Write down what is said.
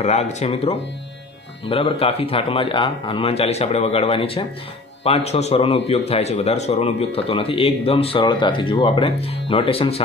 રાગ છે મિત્રો, બરાબર. કાફી થાટમાં જ આ હનુમાન ચાલીસા આપણે વગાડવાની છે. 5-6 સ્વરોનો ઉપયોગ થાય છે, વધારે સ્વરોનો ઉપયોગ થતો નથી. એકદમ સરળતાથી જુઓ, આપણે નોટેશન.